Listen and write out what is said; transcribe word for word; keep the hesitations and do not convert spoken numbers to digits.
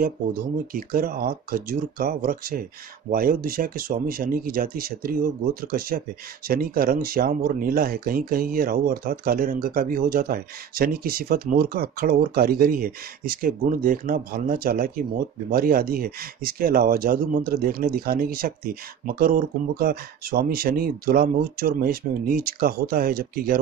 या पौधों में कीकर, आक, खजूर का वृक्ष है। वायव्य दिशा के स्वामी शनि की जाति क्षत्रिय और गोत्र कश्यप है। शनि का रंग श्याम और नीला है। कहीं कहीं ये राहु अर्थात काले रंग का भी हो जाता है। शनि की सिफत मूर्ख, अक्खड़ और कारीगरी है। इसके गुण देखना, भालना, चालाकी, मौत, बीमारी आदि है। इसके अलावा जादू मंत्र देखने दिखाने की शक्ति। मकर और कुंभ का स्वामी शनि तुला में उच्च और मेष में नीच का होता है, जबकि ग्यारह।